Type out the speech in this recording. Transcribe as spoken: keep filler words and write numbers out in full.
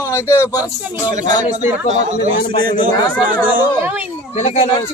అయితే పరిస్థితి. పిల్లకాయలు.